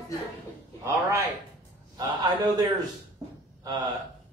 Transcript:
All right. I know there's.